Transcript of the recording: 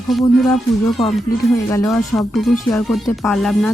বন্ধুরা, পুজো কমপ্লিট হয়ে গেল, আর সবটুকু শেয়ার করতে পারলাম না।